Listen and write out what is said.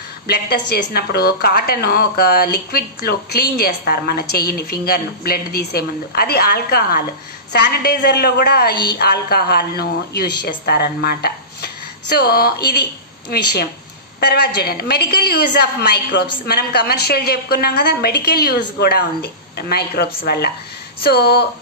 Blood test చేసినప్పుడు cotton ఒక లిక్విడ్లో clean చేస్తారు మన చెయ్యిని, ఫింగర్ను బ్లడ్ తీసే ముందు. అది ఆల్కహాల్. శానిటైజర్లో కూడా ఈ ఆల్కహాల్ను యూజ్ చేస్తారనమాట. సో ఇది విషయం. తర్వాత చూడండి, medical use of microbes. మనం కమర్షియల్ చెప్పుకున్నాం కదా, మెడికల్ యూజ్ కూడా ఉంది మైక్రోబ్స్ వల్ల. సో